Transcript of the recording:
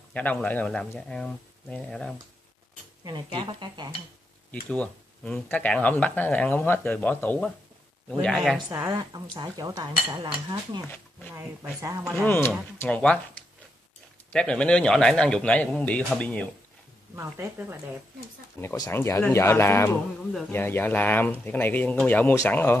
Cá đông lại rồi mình làm cho ăn. Đây là đông. Cái này cá bắt cá cạn. Dưa chua. Ừ, cá cạn hổm mình bắt nó ăn không hết rồi bỏ tủ á. Cũng gã ra. Ông xã chỗ tài ông xã làm hết nha. Hôm nay bà xã không có làm hết. Ngon quá. Tép này mấy đứa nhỏ nãy nó ăn dục nãy cũng bị hơi bị nhiều. Màu tép rất là đẹp. Này có sẵn vợ cũng vợ làm. Dạ, vợ làm thì cái này cái vợ mua sẵn rồi.